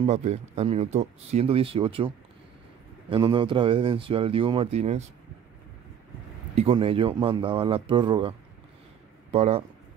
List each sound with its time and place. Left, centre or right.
0.0 s speech: right
6.5 s speech: centre